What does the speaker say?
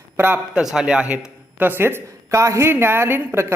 प्राप्त झाले आहेत. तसेच काही न्यायालयीन प्रकरण.